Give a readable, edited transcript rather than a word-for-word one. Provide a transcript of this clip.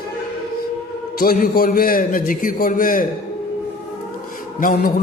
তসবি করবে না জিকির করবে না অন্য কোনো।